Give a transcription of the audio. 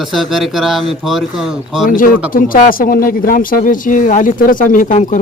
सहकार्य करा, आम्ही फवारणी करून टाकू. म्हणजे तुमचं असं म्हणणं आहे की ग्रामसभेची आली तरच आम्ही हे काम करू.